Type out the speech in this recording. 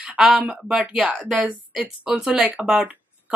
But yeah, it's also like about